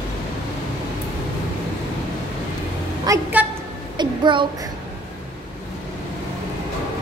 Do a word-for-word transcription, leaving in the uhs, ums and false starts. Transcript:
I got it broke.